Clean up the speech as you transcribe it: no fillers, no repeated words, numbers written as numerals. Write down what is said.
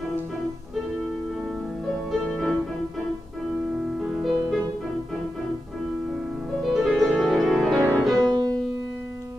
(no speech)